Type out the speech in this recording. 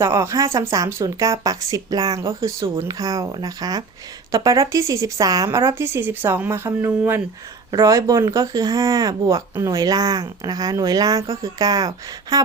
2 ออก 5 3 3 0 9 ปัก 10 ล่างก็คือ 0 เข้านะคะ ต่อไปรอบที่ 43เอารอบที่ 42 มาคำนวณ ร้อยบนก็คือ 5 บวกหน่วยล่างนะคะ หน่วยล่างก็คือ 9 5